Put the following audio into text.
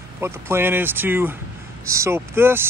But the plan is to soap this.